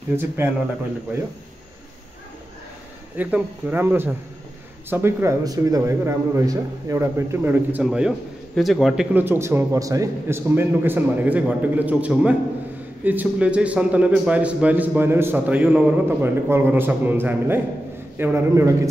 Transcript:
यो चाहिँ प्यानवाला टोयलेट भयो। एकदम राम्रो छ, सबै कुराहरू सुविधा भएको राम्रो रहेछ। एउटा बेडरुम एउटा किचन भयो। यो चाहिँ घट्टेकुलो चोक छेउमा पर्छ है। यसको मेन लोकेसन भनेको चाहिँ घट्टेकुलो चोक छेउमा। इच्छुकले चाहिँ 97 42 42 92 17 यो नम्बरमा तपाईँहरूले कल गर्न सक्नुहुन्छ हामीलाई। एउटा रुम एउटा किचन।